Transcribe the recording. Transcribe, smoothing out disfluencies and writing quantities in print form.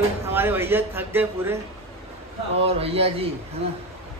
हमारे भैया थक गए पूरे, और भैया जी है ना।